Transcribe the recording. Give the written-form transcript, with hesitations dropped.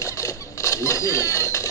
不会啦。